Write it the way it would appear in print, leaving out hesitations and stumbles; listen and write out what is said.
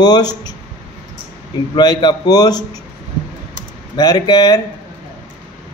Post, employ का post, वैरकैर।